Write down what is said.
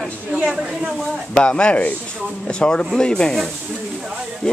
Yeah, but you know what? By marriage. It's hard to believe, ain't it?